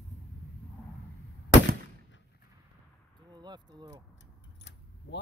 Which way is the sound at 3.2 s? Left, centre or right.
Centre.